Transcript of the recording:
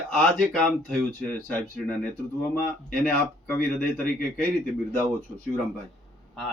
આ જે કામ થયું છે સાહેબશ્રીના નેતૃત્વમાં, એને આપ કવિ હૃદય તરીકે કઈ રીતે બિરદાવો છો, શિવરામભાઈ?